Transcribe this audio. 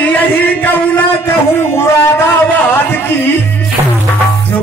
यही कहूँ ना कहूँ मुरादाबाद की। जो।